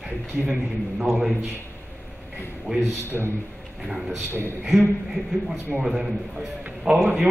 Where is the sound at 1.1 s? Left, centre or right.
Centre.